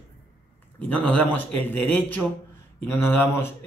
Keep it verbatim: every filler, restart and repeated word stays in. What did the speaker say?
Y no nos damos el derecho y no nos damos